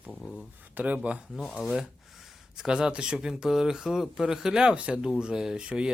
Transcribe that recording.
треба, ну, але сказати, щоб він перехилявся дуже, що є.